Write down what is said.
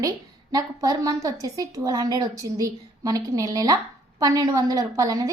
నాకు per month వచ్చేసి 1200 వచ్చింది. మనకి నెల నెల 1200 రూపాయలు అనేది.